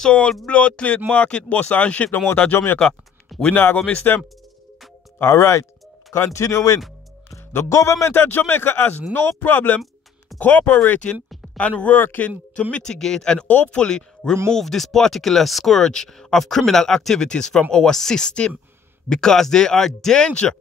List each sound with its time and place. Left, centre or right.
0.0 s speech: centre
2.5 s a man's voice: left
2.8 s speech: centre
3.7 s speech: left
5.2 s speech: left
6.4 s speech: left
7.2 s a man's voice: left
12.7 s speech: centre
20.2 s speech: centre